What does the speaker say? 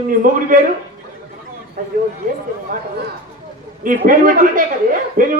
నీ మొగుడి పేరు? అయ్యో, ఏంటి నీ మాటలు? నీ పేరు పెట్టి ఒకటే కదే. పేరు.